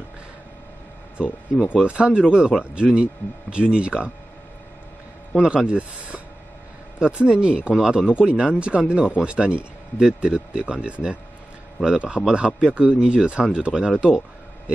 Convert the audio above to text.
そう。今これ36だとほら、12時間。こんな感じです。だから常にこのあと残り何時間っていうのがこの下に出てるっていう感じですね。ほら、だからまだ820、30とかになると、